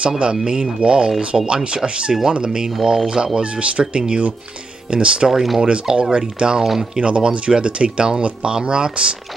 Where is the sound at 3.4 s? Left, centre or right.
Right.